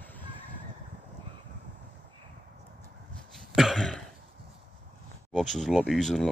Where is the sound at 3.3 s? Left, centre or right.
Centre.